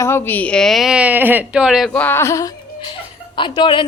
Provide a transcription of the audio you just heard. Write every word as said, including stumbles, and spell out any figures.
ဟုတ်ပြီအဲတော်တယ်ကွာအတော်တယ်။